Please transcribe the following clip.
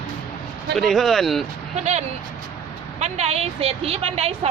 ตัวนี้เขาเอิ้น เพิ่นเอิ้นบันไดเศรษฐีบันไดส